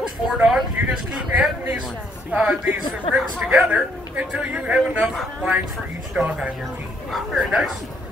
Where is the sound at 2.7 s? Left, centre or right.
Right.